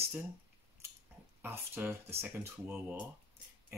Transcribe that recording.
After the Second World War.